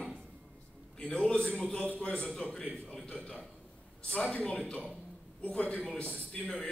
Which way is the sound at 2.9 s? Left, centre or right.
Centre.